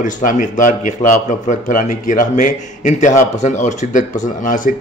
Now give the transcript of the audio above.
और इस्लामी इक़दार के ख़िलाफ़ नफ़रत फैलाने की राह में इंतहा पसंद और शिद्दत पसंद अनासिर।